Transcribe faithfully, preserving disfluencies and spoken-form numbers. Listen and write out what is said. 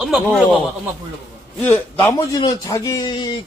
엄마 불러봐봐. 엄마 불러봐봐. 예, 나머지는 자기.